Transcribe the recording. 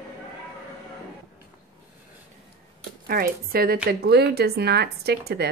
All right, so that the glue does not stick to this,